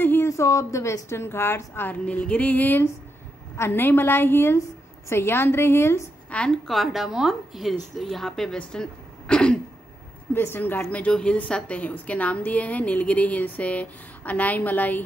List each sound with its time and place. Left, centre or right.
0.0 s a sound: left
0.3 s a woman's voice: left
2.0 s a woman's voice: left
3.5 s a woman's voice: left
6.5 s a woman's voice: centre
9.3 s throat clearing: centre
10.3 s a woman's voice: left
10.9 s a woman's voice: left